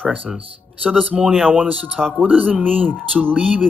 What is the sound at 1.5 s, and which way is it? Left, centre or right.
Speech, right.